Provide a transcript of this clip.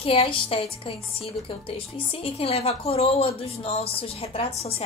Que a estética em si do que o texto em si. E quem leva a coroa dos nossos retratos sociais.